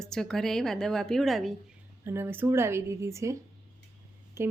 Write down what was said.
જો ઘરે આવ્યા, દવા પીવડાવી અને હવે સુવડાવી દીધી છે. કેમ.